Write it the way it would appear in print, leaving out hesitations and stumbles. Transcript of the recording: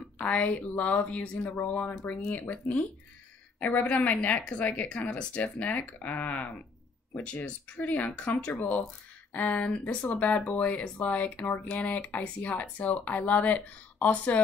I love using the roll-on and bringing it with me. I rub it on my neck because I get kind of a stiff neck, which is pretty uncomfortable. And this little bad boy is like an organic icy hot, so I love it. Also,